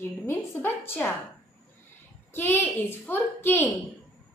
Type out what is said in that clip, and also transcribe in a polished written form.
Kid means बच्चा। K is for king.